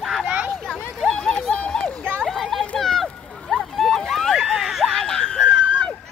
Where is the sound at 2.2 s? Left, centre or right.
Centre.